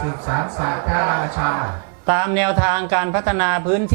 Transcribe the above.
สืบสานศาสตร์พระราชา ตามแนวทางการพัฒนาพื้น